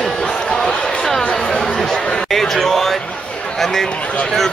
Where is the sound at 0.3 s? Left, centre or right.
Left.